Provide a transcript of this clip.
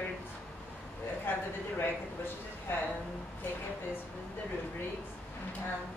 Have the video record, watch it at home, take it this with the rubrics, and.